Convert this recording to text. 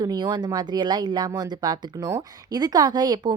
துணியோ அந்த மாதிரியெல்லாம் இல்லாமல் வந்து பார்த்துக்கணும். இதுக்காக எப்போவுமே.